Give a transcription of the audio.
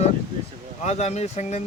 आज आम्ही संगमनेर.